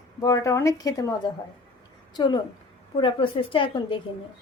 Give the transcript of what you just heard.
বড়াটা অনেক খেতে মজা হয়। চলুন পুরো প্রসেসটা এখন দেখে নিই।